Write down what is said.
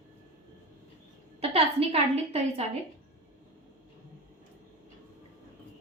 तर टाचणी काढली तरी चालेल.